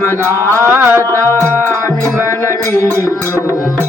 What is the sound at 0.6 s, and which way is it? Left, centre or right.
Music, right.